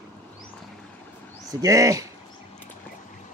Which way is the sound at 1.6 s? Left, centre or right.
Centre.